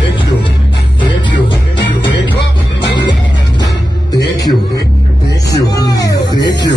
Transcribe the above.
Thank you. Thank you. Thank you. Thank you. Thank you. Thank you.